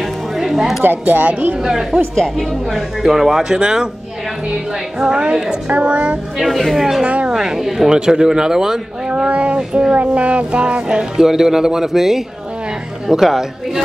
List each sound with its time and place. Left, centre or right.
0.4 s music: centre
0.8 s speech: right
1.6 s speech: centre
2.1 s speech: centre
2.7 s speech: centre
5.0 s a woman's voice: right
6.3 s speech: centre
7.0 s speech: right
7.2 s a woman's voice: centre
9.1 s a woman's voice: right
9.9 s speech: right; by 13.5 s centre